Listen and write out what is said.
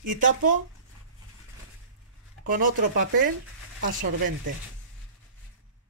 Y tapo con otro papel absorbente.